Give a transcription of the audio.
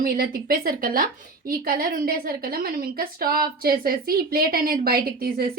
ఇలా తిప్పేసరికల్లా ఈ కలర్ ఉండేసరికల్లా మనం ఇంకా స్టవ్ ఆఫ్ చేసేసి ఈ ప్లేట్ అనేది బయటికి తీసేసి.